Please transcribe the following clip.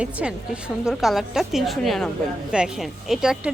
দেখছেন কি সুন্দর কালারটা, 399। দেখেন এটা একটা।